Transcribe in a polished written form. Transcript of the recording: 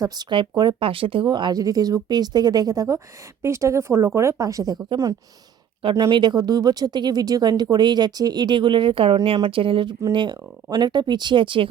Subscribe করে পাশে থেকো। আর যদি ফেসবুক পেজ থেকে দেখে থাকো, পেজটাকে ফলো করে পাশে থেকো, কেমন? কারণ আমি দেখো 2 বছর থেকে ভিডিও কন্টিনিউ করেই যাচ্ছি, ইরেগুলারের কারণে আমার চ্যানেলের মানে অনেকটা পিছিয়ে আছি।